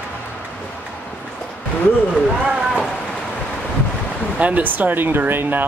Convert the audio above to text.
And it's starting to rain now.